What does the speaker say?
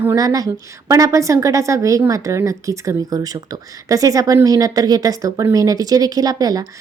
होणार नाही, पण आपण संकटाचा वेग मात्र नक्कीच कमी करू शकतो. तसेच आपण मेहनत तर घेत असतो, पण मेहनतीचे देखील आपल्याला.